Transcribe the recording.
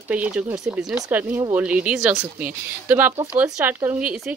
ये जो घर से बिजनेस करती हैं वो लेडीज़ रख सकती हैं। तो मैं आपको फर्स्ट स्टार्ट करूँगी इसी।